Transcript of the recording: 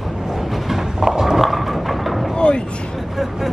Oj!